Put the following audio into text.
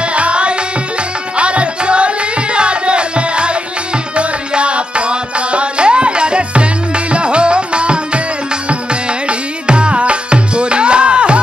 आईली, अरे चोली आजले आईली गोरिया पतरी। ए अरे सैंडल हो मांगे लू मेड़ी दा गोरिया।